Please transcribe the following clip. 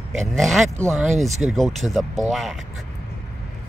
And that line is going to go to the black.